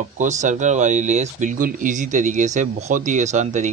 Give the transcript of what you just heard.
आपको सर्कल वाली लेस बिल्कुल इजी तरीके से, बहुत ही आसान तरीके।